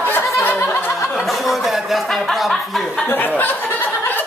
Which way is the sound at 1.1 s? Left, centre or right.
Centre.